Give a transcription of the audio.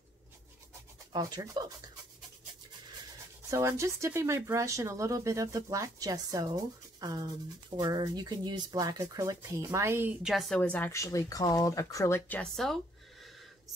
Altered book. So I'm just dipping my brush in a little bit of the black gesso, or you can use black acrylic paint. My gesso is actually called acrylic gesso.